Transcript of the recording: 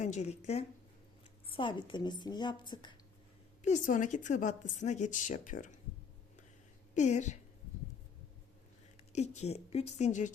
Öncelikle sabitlemesini yaptık. Bir sonraki tığ battısına geçiş yapıyorum. 1 2 3 zincir.